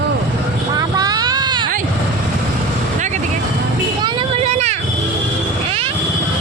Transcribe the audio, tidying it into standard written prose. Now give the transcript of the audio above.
বাবা। এই, দেখ এদিকে। কেন বললো না? হ্যাঁ?